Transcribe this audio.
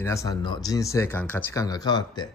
皆さんの人生観、価値観が変わって。